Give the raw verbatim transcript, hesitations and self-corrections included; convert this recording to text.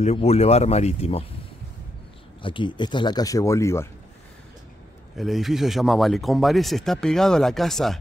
Boulevard Marítimo. Aquí, esta es la calle Bolívar. El edificio se llama Malecón Varese, está pegado a la casa.